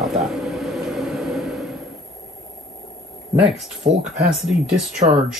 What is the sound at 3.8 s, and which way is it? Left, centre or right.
Speech, centre.